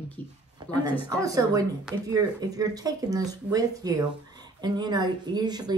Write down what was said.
Keep lots of stuff also, if you're taking this with you, and you know, usually.